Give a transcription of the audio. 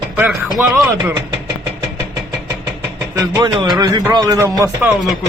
Перхваратор. Це ж поняли, розібрали нам моста, воно.